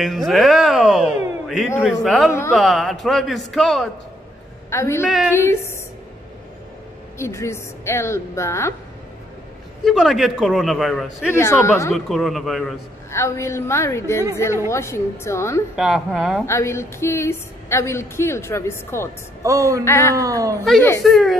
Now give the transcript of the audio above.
Denzel, Idris Elba, Travis Scott. I will Man. Kiss Idris Elba. You're gonna get coronavirus. Idris Elba's got coronavirus. I will marry Denzel Washington. I will kill Travis Scott. Oh no. Are you serious?